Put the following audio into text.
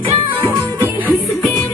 जाऊंगी हंस के।